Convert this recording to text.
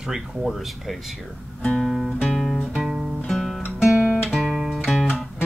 3/4 pace here.